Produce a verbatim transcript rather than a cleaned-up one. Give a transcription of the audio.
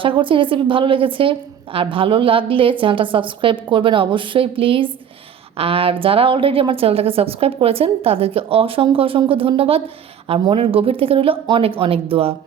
আশা করছি রেসিপি ভালো লেগেছে, আর ভালো লাগলে চ্যানেলটা সাবস্ক্রাইব করবেন অবশ্যই প্লিজ। আর যারা অলরেডি আমার চ্যানেলটাকে সাবস্ক্রাইব করেছেন তাদেরকে অসংখ্য অসংখ্য ধন্যবাদ, আর মনের গভীর থেকে রইল অনেক অনেক দোয়া।